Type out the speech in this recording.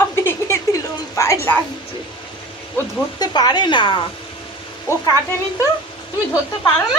ভেঙে দিল, পায়ে লাগছে। ও ধরতে পারে না, ও কাটেনি তো। তুমি ধরতে পারো না।